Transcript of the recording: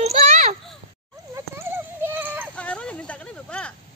Bah. Tolong dia. Ah, Aro minta kali, Bapak.